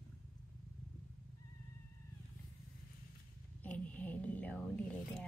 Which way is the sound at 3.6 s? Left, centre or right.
Centre.